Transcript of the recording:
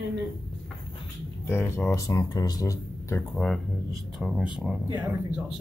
That is awesome because this dick right here just told me some other Yeah, everything's all set.